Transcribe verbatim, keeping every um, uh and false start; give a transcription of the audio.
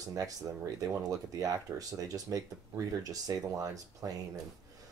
Next to them read. They want to look at the actor, so they just make the reader just say the lines plain and.